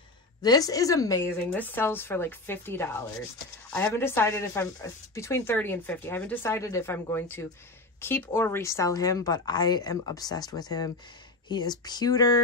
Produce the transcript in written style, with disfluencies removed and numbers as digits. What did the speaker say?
This is amazing. This sells for like $50. I haven't decided if I'm between 30 and 50. I haven't decided if I'm going to keep or resell him, but I am obsessed with him. He is pewter.